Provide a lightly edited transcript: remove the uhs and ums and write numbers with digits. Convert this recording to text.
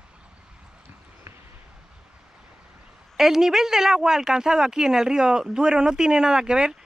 El nivel del agua alcanzado aquí en el río Duero no tiene nada que ver.